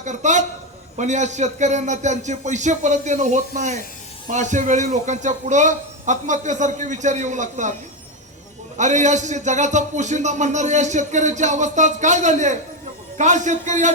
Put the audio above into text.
करतात, पण या शेतकऱ्यांना त्यांचे पैसे परत देणं होत नाही. मग अशा वेळी लोकांच्या पुढं आत्महत्येसारखे विचार येऊ लागतात. अरे, या जगाचा पोशिंदा म्हणणाऱ्या या शेतकऱ्याची अवस्था आज काय झाली आहे? का शेतकरी या